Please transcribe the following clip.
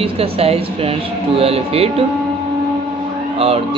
इसका size friends 12 feet और।